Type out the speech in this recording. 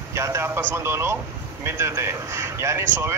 क्या थे आपस में दोनों? मित्र थे। यानी सोवियत।